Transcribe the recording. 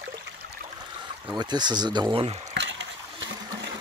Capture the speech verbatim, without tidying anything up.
Now what this is doing,